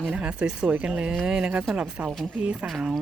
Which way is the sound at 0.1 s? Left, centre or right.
Centre.